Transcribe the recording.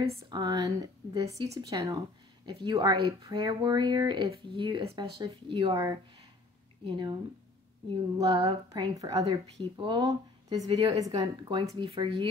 On this YouTube channel. If you are a prayer warrior, especially if you are, you know, you love praying for other people, this video is going to be for you.